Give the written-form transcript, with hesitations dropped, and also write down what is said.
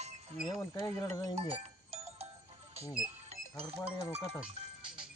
ಹಿಂಗೆ ಒಂದು ಕೈಯಾಗ ಎರಡು ಹಿಂಗೆ ಹಿಂಗೆ ಅದ್ರ ಪಾಡಿಗೆ ಅದು ಒಕ್ಕತ್ತದ.